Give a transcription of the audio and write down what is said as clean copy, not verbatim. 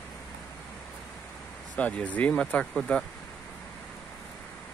Sad je zima, tako da.